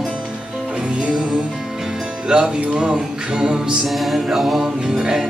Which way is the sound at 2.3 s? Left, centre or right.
Right.